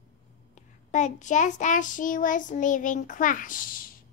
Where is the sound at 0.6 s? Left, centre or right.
Left.